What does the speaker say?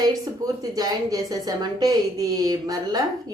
Sides పూర్తి join చేసేసామంటే ఇది మరలా.